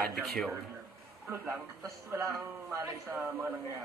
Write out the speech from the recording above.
Had to kill. Tulog lang, tapos wala kang malay sa mga nangyayari.